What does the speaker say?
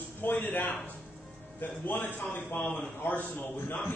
Pointed out that one atomic bomb on an arsenal would not be